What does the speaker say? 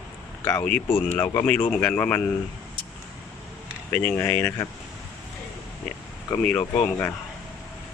เก่าญี่ปุ่นเราก็ไม่รู้เหมือนกันว่ามัน เป็นยังไงนะครับ เนี่ยก็มีโลโก้เหมือนกัน